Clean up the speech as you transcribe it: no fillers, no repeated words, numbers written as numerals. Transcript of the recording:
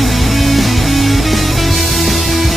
(no speech)